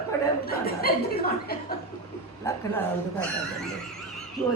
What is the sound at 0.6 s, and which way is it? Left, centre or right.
Speech, left.